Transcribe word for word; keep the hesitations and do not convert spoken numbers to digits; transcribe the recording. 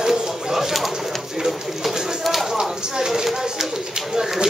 そしたらまあいちまいかもしれないし。